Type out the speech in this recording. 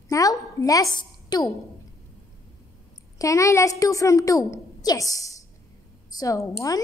Now less 2. Can I less 2 from 2? Yes. So 1.